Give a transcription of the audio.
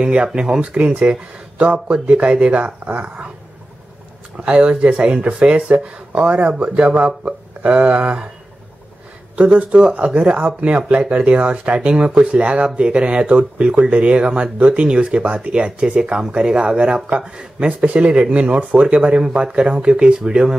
अपने home screen से तो आपको दिखाई देगा iOS जैसा इंटरफेस। और अब जब आप तो दोस्तों अगर आपने अप्लाई कर दिया और स्टार्टिंग में कुछ लैग आप देख रहे हैं तो बिल्कुल डरिएगा मत, 2-3 यूज़ के बाद ये अच्छे से काम करेगा। अगर आपका, मैं specially Redmi Note 4 के बारे में बात कर रहा हूँ क्योंकि इस वीडियो में।